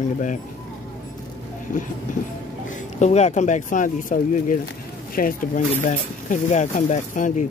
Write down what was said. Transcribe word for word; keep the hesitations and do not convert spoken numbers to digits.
It back. But we gotta come back Sunday, so you'll get a chance to bring it back. Because we gotta come back Sunday.